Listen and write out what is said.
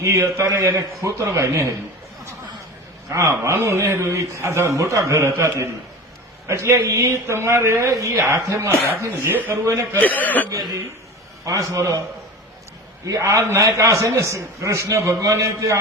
એ અત્યારે એને ખોતરવાય નહેર્યું, કાં વાનું નહેર્યું. એ ખાધા મોટા ઘર હતા તેની. એટલે એ તમારે એ હાથેમાં રાખીને જે કરવું એને કરવા દો. 2 દી 5 વર્ષ એ આ નાયક આ છે ને કૃષ્ણ ભગવાને તે.